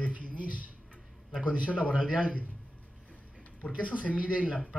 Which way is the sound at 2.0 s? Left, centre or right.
Right.